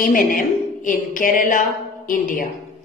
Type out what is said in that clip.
Ayemenem in Kerala, India.